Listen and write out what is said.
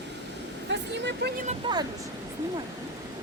Та зніми пані Наталю ж. Знімай.